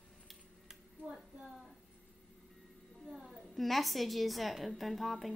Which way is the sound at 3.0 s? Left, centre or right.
Centre.